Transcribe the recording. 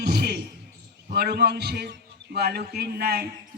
সে পরমহংসের বালকের ন্যায়।